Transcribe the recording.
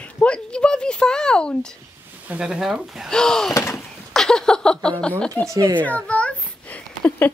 What have you found? And that help? Got a monkey chair.